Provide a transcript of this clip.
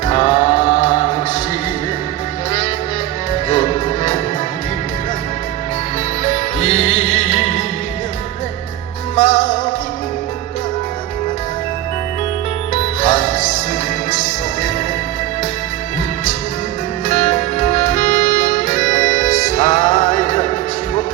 당신의 눈물인가 이별의 마음인가 한숨 속에 웃지 사연.